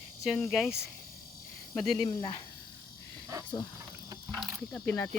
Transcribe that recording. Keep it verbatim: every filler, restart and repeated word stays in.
So yun guys, madilim na. So, pick upin natin.